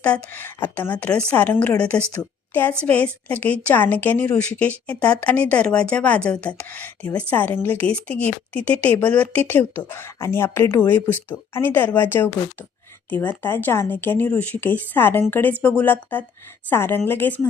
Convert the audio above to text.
आता मात्र सारंग रडत असतो. त्याच वेळेस लगेच जानकी आणि ऋषिकेश येतात आणि दरवाजा वाजवतात. तेव्हा सारंग लगेच ती गिफ्ट तिथे टेबलवरती ठेवतो आणि आपले डोळे पुसतो आणि दरवाजा उघडतो. तेव्हा आता जानकी आणि ऋषिकेश सारंगकडेच बघू लागतात. सारंग लगेच.